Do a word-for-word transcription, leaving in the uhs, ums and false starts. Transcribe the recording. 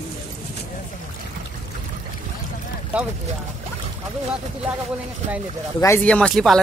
तब यार अब वहाँ से चिल्ला के बोलेंगे सुनाई नहीं दे रहा। तो गाइस ये मछली पालन।